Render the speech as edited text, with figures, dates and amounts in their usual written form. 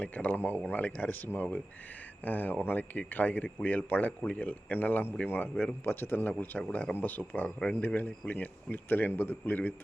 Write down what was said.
கடலை மாவு, ஒரு நாளைக்கு அரிசி மாவு, ஒரு நாளைக்கு காய்கறி குளியல், பழக்குளியல், என்னெல்லாம் முடியுமோ. வெறும் பச்சை தண்ணியில் குளித்தா கூட ரொம்ப சூப்பராக இருக்கும். 2 வேளை குளிங்க. குளித்தல் என்பது குளிர்வித்தல்.